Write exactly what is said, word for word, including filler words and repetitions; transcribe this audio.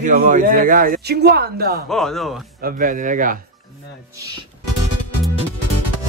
Points, raga. cinquanta. Buono. Va bene, raga.